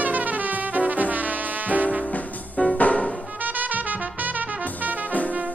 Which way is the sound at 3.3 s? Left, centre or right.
Right.